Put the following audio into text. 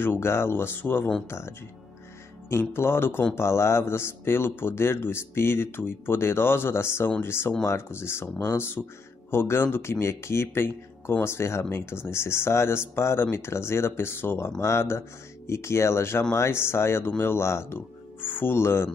Julgá-lo à sua vontade. Imploro com palavras, pelo poder do Espírito e poderosa oração de São Marcos e São Manso, rogando que me equipem com as ferramentas necessárias para me trazer a pessoa amada e que ela jamais saia do meu lado. Fulano.